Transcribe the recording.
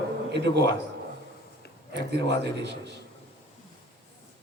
এটুকু ওয়াজ, একদিন ওয়াজ এটাই শেষ।